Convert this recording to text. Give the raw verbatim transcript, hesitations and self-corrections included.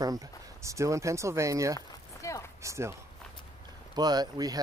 From still in Pennsylvania. Still. Still. But we have.